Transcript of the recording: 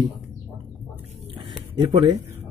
এরপরে।